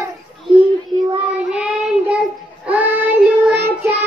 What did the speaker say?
Keep your hands on your.